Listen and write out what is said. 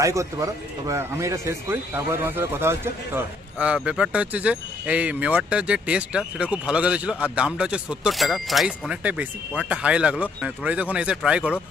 Try করতে পারো। তবে আমি এটা শেষ করি, তারপরে তোমার সাথে কথা হচ্ছে। তো ব্যাপারটা হচ্ছে যে এই মেওয়ারটার যে টেস্টটা সেটা খুব ভালো খেতে ছিল, আর দামটা হচ্ছে 70 টাকা, প্রাইস অনেকটাই বেশি, অনেকটা হাই লাগলো। তোমরা যদি ওখানে এসে ট্রাই করো।